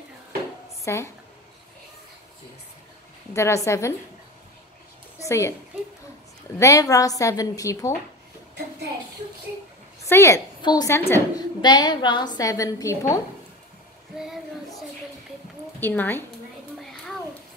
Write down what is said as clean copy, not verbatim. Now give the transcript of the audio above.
There are seven. Say it. There are seven people. Say it. Full sentence. There are seven people. There are seven people in my house.